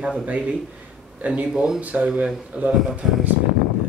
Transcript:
Have a baby, a newborn, so a lot of our time is spent.